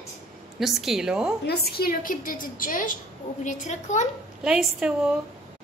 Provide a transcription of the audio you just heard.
نص كيلو. نص كيلو كبدة الدجاج، وبنتركهم ليستووا.